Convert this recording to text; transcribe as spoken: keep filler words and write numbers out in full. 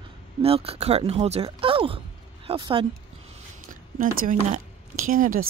Milk carton holder. Oh, how fun. I'm not doing that. Canada.